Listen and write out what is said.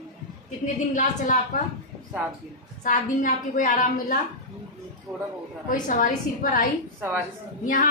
कितने दिन इलाज चला आपका? 7 दिन। 7 दिन में आपकी कोई आराम मिला? थोड़ा बहुत आराम। कोई सवारी सिर पर आई? सवारी। यहाँ।